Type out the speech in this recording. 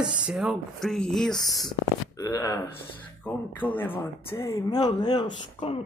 Céu, preguiça. Como que eu levantei? Meu Deus, como